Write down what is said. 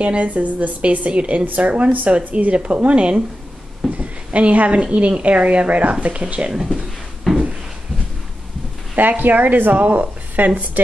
Is the space that you'd insert one, so it's easy to put one in. And you have an eating area right off the kitchen. Backyard is all fenced.